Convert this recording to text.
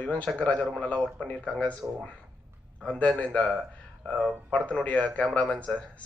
யுவன் சங்கர் ராஜா ரொம்ப நல்லா ஒர்க் பண்ணியிருக்காங்க. So and then இந்த படத்தினுடைய கேமராமேன் சார்.